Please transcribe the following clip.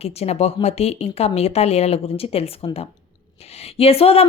ఇచ్చిన బహుమతి, ఇంకా మిగతా లీలల గురించి తెలుసుకుందాం. యశోద.